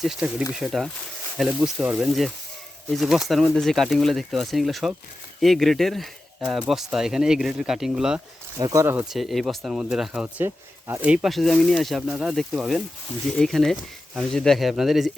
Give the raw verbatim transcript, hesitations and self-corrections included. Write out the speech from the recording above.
চেষ্টা করি বিষয়টা, তাহলে বুঝতে পারবেন যে এই যে বস্তার মধ্যে যে কাটিংগুলো দেখতে পাচ্ছেন, এগুলো সব এ গ্রেডের বস্তা। এখানে এ গ্রেডের কাটিংগুলো করা হচ্ছে, এই বস্তার মধ্যে রাখা হচ্ছে। আর এই পাশে যে আমি নিয়ে আসি, আপনারা দেখতে পাবেন যে এইখানে আমি যদি দেখাই আপনাদের, এই যে।